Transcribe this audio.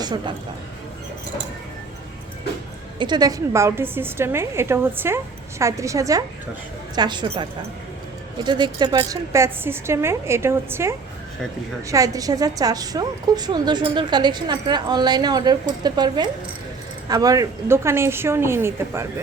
টাকা। এটা দেখেন বাউটি সিস্টেমে, এটা হচ্ছে 37,400 টাকা। এটা দেখতে পাচ্ছেন প্যাচ সিস্টেমের, এটা হচ্ছে 37,400। খুব সুন্দর সুন্দর কালেকশন, আপনারা অনলাইনে অর্ডার করতে পারবেন, আবার দোকানে এসেও নিয়ে নিতে পারবেন।